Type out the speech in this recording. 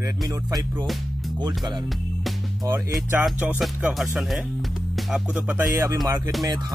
Redmi Note 5 Pro gold colour और ये 464 का वर्जन है। आपको तो पता ही है अभी मार्केट में।